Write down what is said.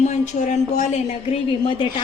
Manchurian ball आहे ना ग्रेव्हीमध्ये.